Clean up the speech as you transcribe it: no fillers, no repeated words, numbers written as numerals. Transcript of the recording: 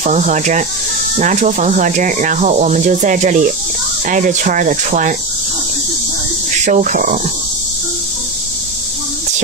缝合针，拿出缝合针，然后我们就在这里挨着圈的穿，收口。